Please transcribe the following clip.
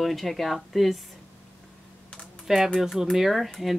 And check out this fabulous little mirror, and